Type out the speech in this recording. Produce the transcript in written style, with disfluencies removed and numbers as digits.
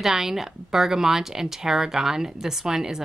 Bergamot, and Tarragon. This one is